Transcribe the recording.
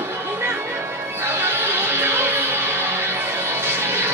みんな。